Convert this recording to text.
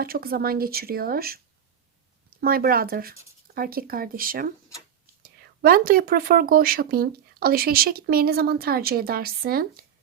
Çok zaman geçiriyor. My brother, erkek kardeşim. When do you prefer go shopping? Alışverişe gitmeyi ne zaman tercih edersin?